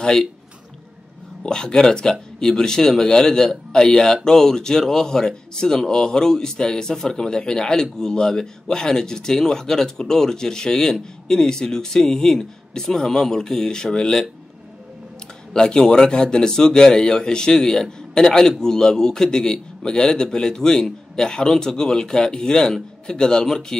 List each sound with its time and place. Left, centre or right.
1.4 s speech: centre
15.5 s speech: centre